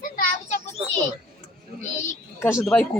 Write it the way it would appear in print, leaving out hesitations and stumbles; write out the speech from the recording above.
Каже, давай.